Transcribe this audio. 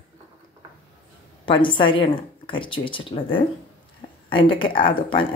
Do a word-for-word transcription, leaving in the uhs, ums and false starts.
പഞ്ചസാരയാണ് കരിച്ചു വെച്ചിട്ടുള്ളത്. അതിന്റെ അത്.